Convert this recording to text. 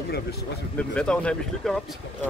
Mit dem Wetter unheimlich Glück gehabt.